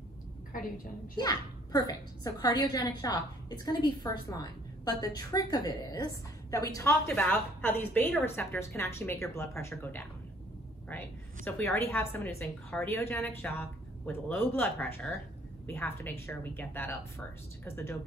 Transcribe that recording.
Cardiogenic shock. Yeah, perfect. So cardiogenic shock, it's gonna be first line. But the trick of it is that we talked about how these beta receptors can actually make your blood pressure go down, right? So if we already have someone who's in cardiogenic shock with low blood pressure, we have to make sure we get that up first because the